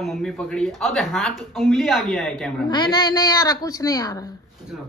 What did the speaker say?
Mummy पकड़ी है। अब हाथ उंगली आ गया है कैमरा में। नहीं नहीं नहीं आ रहा, कुछ नहीं आ रहा।